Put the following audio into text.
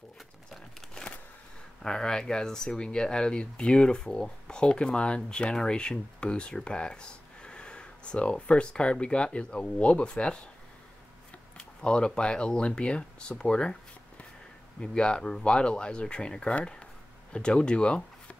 Alright guys, let's see what we can get out of these beautiful Pokemon Generation Booster Packs. So first card we got is a Wobbuffet, followed up by Olympia Supporter. We've got Revitalizer Trainer card, a Doduo,